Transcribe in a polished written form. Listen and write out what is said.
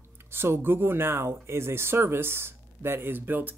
So Google Now is a service that is built